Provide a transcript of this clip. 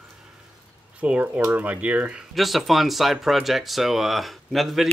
For ordering my gear. Just a fun side project. So another video.